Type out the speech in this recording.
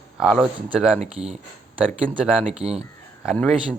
ఆలోచించడానికి, తర్కించడానికి, అన్వేషించడానికి.